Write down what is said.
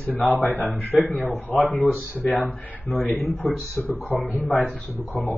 Arbeit an den Stöcken, ihre Fragen loszuwerden, neue Inputs zu bekommen, Hinweise zu bekommen.